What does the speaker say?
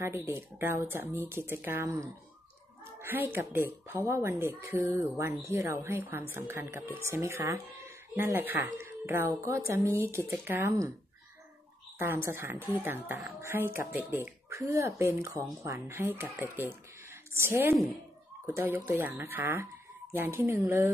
เด็กๆเราจะมีกิจกรรม ให้กับเด็กเพราะว่าวันเด็กคือวันที่เราให้ความสำคัญกับเด็กใช่ไหมคะ นั่นแหละค่ะเราก็จะมีกิจกรรม ตามสถานที่ต่างๆให้กับเด็กๆเพื่อเป็นของขวัญให้กับเด็กๆเช่นครูเต้ายกตัวอย่างนะคะอย่างที่หนึ่งเล